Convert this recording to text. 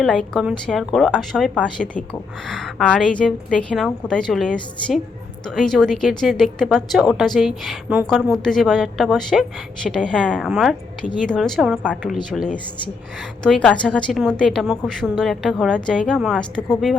Like comment share করো আর সবাই পাশে থেকো। আর এই যে দেখে নাও কোথায় চলে এসেছি। তো এই যে ওদিকের যে দেখতে পাচ্ছ ওটা যেই নৌকার মধ্যে যে বাজারটা বসে সেটাই, হ্যাঁ আমার ঠিকই ধরেছে, আমরা পাটুলি চলে এসেছি। তো এই কাছাকাছির মধ্যে এটা আমার খুব সুন্দর একটা ঘোরার জায়গা, আমার আসতে খুবই।